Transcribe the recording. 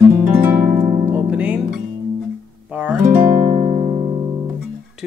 Opening, bar, 2